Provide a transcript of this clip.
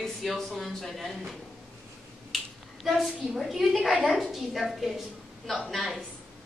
Steal someone's identity. Nevsky, what do you think identity theft is? Not nice.